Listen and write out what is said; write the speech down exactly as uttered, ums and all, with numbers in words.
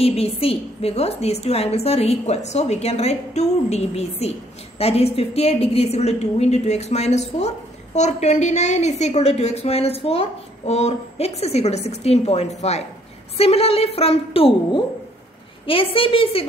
D B C, because these two angles are equal. So we can write two D B C, that is fifty-eight degrees equal to two into two x minus four, or twenty-nine is equal to two x minus four, or x is equal to sixteen point five. Similarly, from two, A C B is equal